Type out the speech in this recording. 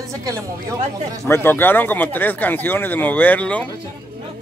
Dice que le movió como tres. Me tocaron como tres canciones de moverlo.